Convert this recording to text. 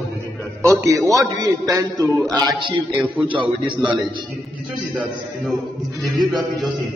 Videography. Okay, what do you intend to achieve in future with this knowledge? The truth is that, the videography is just a